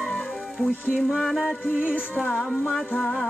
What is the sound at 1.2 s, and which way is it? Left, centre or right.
Music, centre.